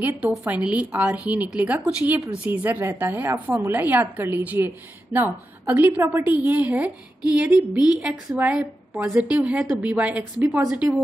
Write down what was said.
तो finally are ही निकलेगा। कुछ ये प्रोसीजर रहता है, आप फॉर्मूला याद कर लीजिए। नाउ अगली प्रॉपर्टी ये है कि यदि BXY positive है तो BYX भी पॉजिटिव।